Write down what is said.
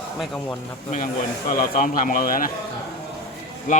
ไม่กังวลครับ ไม่กังวลก็เราซ้อมทำของเราแล้วนะ เรา